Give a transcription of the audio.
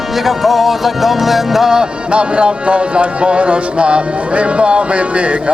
Їхав козак до млина, набрав козак борошна, хліба випікав.